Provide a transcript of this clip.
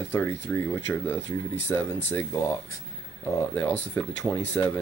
33, which are the 357 SIG Glocks. They also fit the 27.